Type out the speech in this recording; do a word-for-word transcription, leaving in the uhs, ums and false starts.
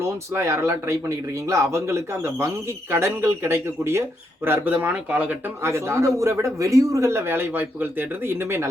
லோன்ஸ்லாம் யாரெல்லாம் ட்ரை பண்ணிக்கிட்டு இருக்கீங்களோ அவங்களுக்கு அந்த வங்கி கடன்கள் கிடைக்கக்கூடிய ஒரு அற்புதமான காலகட்டம். ஆக சொந்த ஊரை விட வெளியூர்களில் வேலை வாய்ப்புகள் தேடுறது இன்னுமே நல்ல.